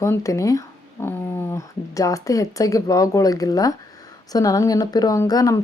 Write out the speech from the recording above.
ಅನ್ಕೊತೀನಿ. ಜಾಸ್ತಿ ಹೆಚ್ಚಾಗಿ ವ್ಲಾಗ್ ಒಳಗಿಲ್ಲ. ಸೊ ನನಗೆ ನೆನಪಿರೋ ಹಂಗೆ ನಮ್ಮ.